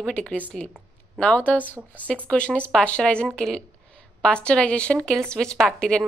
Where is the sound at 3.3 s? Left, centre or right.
Centre.